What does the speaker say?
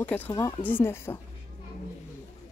99.